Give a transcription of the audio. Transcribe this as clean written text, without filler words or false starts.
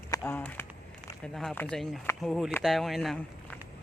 Magandang hapon sa inyo. Huhuli tayo ngayon ng